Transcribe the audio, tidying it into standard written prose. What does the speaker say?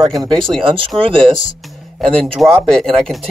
I can basically unscrew this and then drop it, and I can